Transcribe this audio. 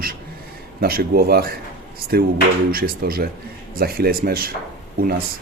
W naszych głowach, z tyłu głowy już jest to, że za chwilę jest mecz u nas.